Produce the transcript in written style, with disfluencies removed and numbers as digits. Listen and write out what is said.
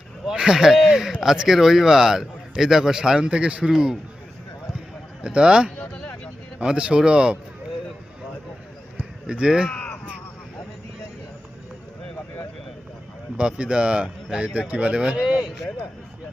আজকে রবিবার। এই দেখো সায়ন থেকে শুরু, এটা আমাদের সৌরভ, এই যে বাপিদা, এটা কি বলে ভাই?